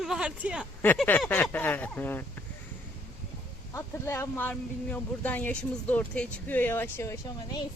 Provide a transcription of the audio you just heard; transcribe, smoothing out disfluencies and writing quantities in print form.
Vardı ya. Hatırlayan var mı bilmiyorum. Buradan yaşımız da ortaya çıkıyor yavaş yavaş ama neyse.